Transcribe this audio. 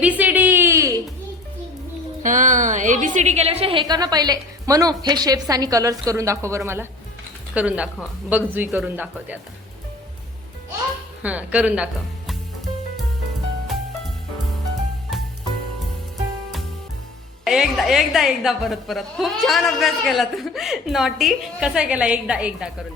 ABCD. हा, ABCD केल्यापेक्षा हे कर ना पहिले. म्हणू, हे शेप्स आणि कलर्स करून दाखव बरं मला. करून दाखव. बघ, जुई करून दाखवते आता. हा, करून दाखव. एकदा, एकदा, एकदा, परत परत. खूप छान अभ्यास केला तू. नॉटी. कसा केला? एकदा, एकदा करून.